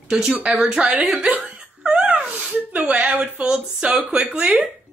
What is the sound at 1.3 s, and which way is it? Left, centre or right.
Laughter, right.